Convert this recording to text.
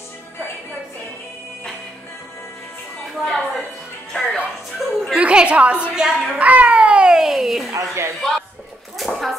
Person. Flowers. Turtle. Bouquet toss. Hey! That was good.